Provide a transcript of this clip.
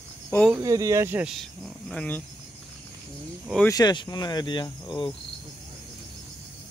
ও area শেষ, নানি? ও শেষ মনে হয় এরিয়া। ও।